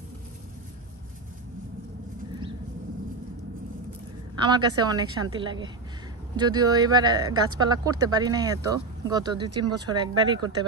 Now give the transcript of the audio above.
আমার কাছে অনেক শান্তি লাগে। যদিও এবার গাছপালা করতে পারি নাই এত, গত 2-3 বছর একবারই করতে।